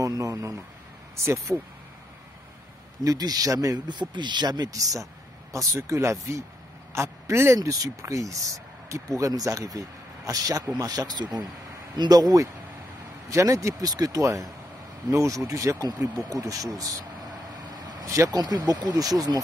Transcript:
Non, non, non, non. C'est faux. Ne dis jamais, il ne faut plus jamais dire ça. Parce que la vie a plein de surprises qui pourraient nous arriver à chaque moment, à chaque seconde. Ndorwe, j'en ai dit plus que toi, hein. Mais aujourd'hui, j'ai compris beaucoup de choses. J'ai compris beaucoup de choses, mon.